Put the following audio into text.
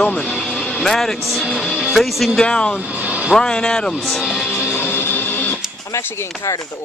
Gentlemen, Maddox facing down Brian Adams. I'm actually getting tired of the